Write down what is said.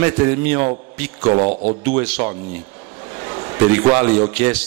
Nel mio piccolo ho due sogni per i quali ho chiesto.